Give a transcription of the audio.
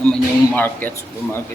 Naman yung market, supermarket.